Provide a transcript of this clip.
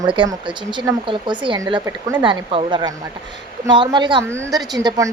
మామిడికాయ ముక్కలు చిన్న చిన్న ముక్కలు కోసి ఎండలో పెట్టుకుని దాని పౌడర్ అనమాట. నార్మల్గా అందరూ చింతపండు.